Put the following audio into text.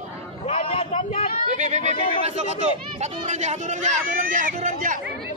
Bibi, bibi, bibi masuk satu. Satu orang je, satu orang je, satu orang je, satu orang je.